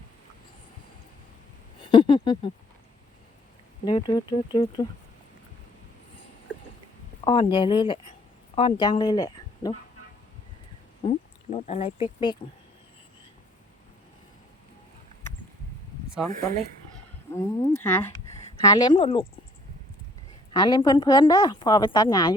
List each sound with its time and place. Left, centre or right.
1.8 s speech: centre
3.8 s a woman's voice: centre
7.3 s a woman's voice: centre
11.0 s speech: left
17.3 s a woman's voice: centre
20.5 s a woman's voice: centre